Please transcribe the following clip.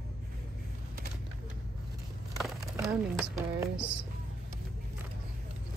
Rounding squares.